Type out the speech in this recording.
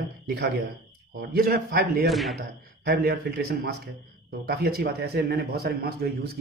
लिखा गया है। और ये जो है 5 लेयर में आता है, 5 layer filtration mask है, तो काफ़ी अच्छी बात है। ऐसे मैंने बहुत सारे मास्क जो है यूज़।